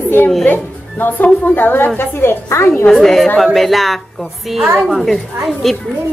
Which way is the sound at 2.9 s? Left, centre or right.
Centre.